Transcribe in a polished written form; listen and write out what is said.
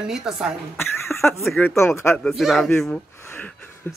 Nita San. Sekreto makata sinabi mo.